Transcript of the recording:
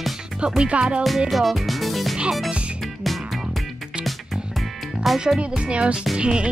But we got a little pet now. I showed you the snails tank.